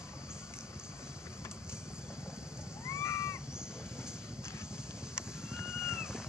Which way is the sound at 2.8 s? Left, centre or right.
Left.